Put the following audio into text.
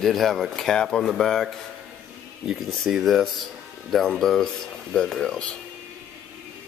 Did have a cap on the back. You can see this down both bed rails.